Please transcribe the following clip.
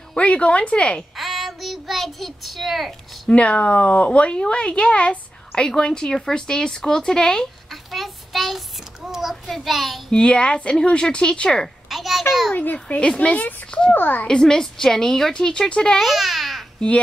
Where are you going today? We going to church. No. Well, you yes. Are you going to your first day of school today? Our first day of school today. Yes. And who's your teacher? I don't know. The first day of school. Is Miss Jenny your teacher today? Yeah.